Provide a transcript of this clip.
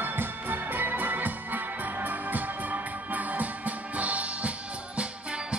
(no speech)